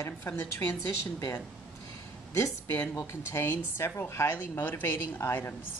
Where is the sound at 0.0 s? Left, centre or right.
Left.